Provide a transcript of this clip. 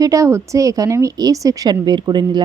সেটা হচ্ছে এখানে আমি এ সেকশন বের করে নিলাম।